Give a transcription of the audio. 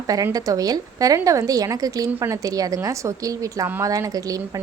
பிரண்டை துவையல். பிரண்டை வந்து எனக்கு க்ளீன் பண்ண தெரியாதுங்க. ஸோ கீழ் வீட்டில் அம்மா தான் எனக்கு க்ளீன் பண்ணி.